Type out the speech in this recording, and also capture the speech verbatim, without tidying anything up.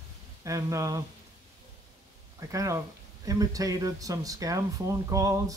And uh, I kind of imitated some scam phone calls.